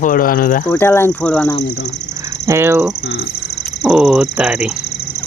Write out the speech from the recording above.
ફોડવાનું તા? ટોટા લાઈન ફોડવાના અમે તો. એવું? ઓ તારી.